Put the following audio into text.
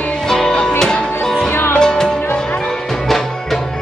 A band this young, you know, I don't.